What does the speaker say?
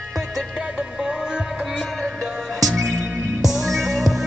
Quick to death the bull like a matador.